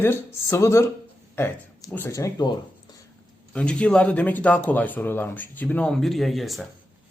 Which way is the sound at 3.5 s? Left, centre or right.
Centre.